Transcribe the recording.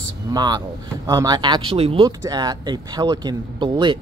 Model. I actually looked at a Pelican Blitz.